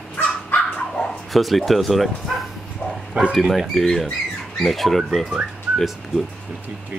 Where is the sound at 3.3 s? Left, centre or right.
Centre.